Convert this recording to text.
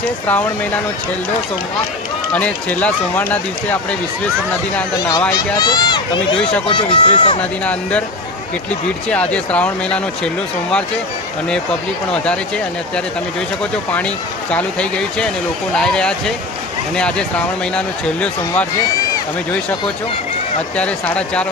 છે શ્રાવણ મહિનાનો છેલ્લો સોમવાર અને છેલ્લા સોમવારના દિવસે આપણે વિશ્વેશ્વર નદીના અંદર નાહવા આવી ગયા છે. તમે જોઈ શકો છો વિશ્વેશ્વર નદીના અંદર કેટલી ભીડ છે. આજે શ્રાવણ મહિનાનો છેલ્લો સોમવાર છે અને પબ્લિક પણ વધારે છે. અને અત્યારે તમે જોઈ શકો છો પાણી ચાલુ થઈ ગયું છે અને લોકો નાહી રહ્યા છે. અને આજે શ્રાવણ મહિનાનો છેલ્લો સોમવાર છે. તમે જોઈ શકો છો અત્યારે 4:30.